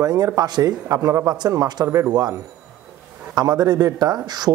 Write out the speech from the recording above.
ড্রয়িংয়ের পাশেই আপনারা পাচ্ছেন মাস্টার বেড 1। আমাদের এই বেডটা 16